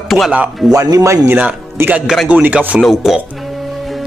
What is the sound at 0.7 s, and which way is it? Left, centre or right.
Speech, right.